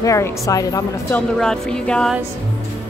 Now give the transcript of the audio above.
Very excited. I'm going to film the ride for you guys.